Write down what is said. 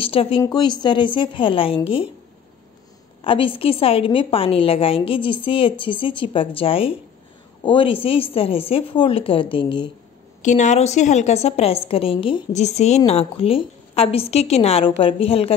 Stuffing को इस तरह से फैलाएंगे। अब इसकी साइड में पानी लगाएंगे जिससे ये अच्छे से चिपक जाए और इसे इस तरह से फोल्ड कर देंगे। किनारों से हल्का सा प्रेस करेंगे जिससे ये ना खुले। अब इसके किनारों पर भी हल्का